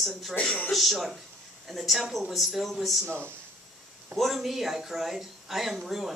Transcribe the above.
And threshold shook, and the temple was filled with smoke. Woe to me, I cried, I am ruined.